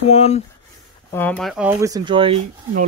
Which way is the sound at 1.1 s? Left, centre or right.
Centre.